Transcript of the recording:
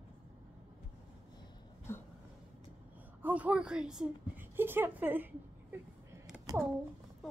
Oh, poor Grayson. He can't fit in here. Oh.